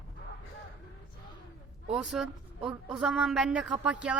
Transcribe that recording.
Olsun. O zaman ben de kapak yalan.